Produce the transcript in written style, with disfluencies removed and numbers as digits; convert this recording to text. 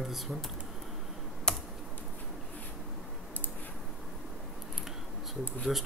This one. So just